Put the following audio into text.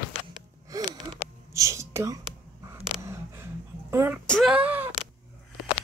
Chica.